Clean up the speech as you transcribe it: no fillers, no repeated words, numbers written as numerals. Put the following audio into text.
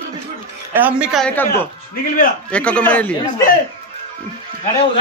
हम भी का एक गो निकल गया, एक गो मेरे लिए। अरे।